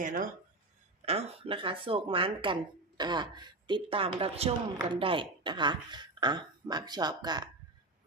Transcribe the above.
เนาะ เอานะคะโศกหมานกันนะคะติดตามรับชมกันได้นะคะอ่ะมักชอบกะ